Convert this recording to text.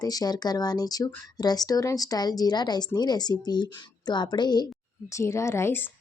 Share કરવાની છું restaurant style જીરા રાઈસની recipe. તો આપણે જીરા રાઈસ.